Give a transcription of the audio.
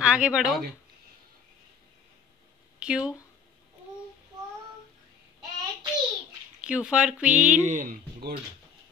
आगे बढ़ो। Q. Q for queen. Good.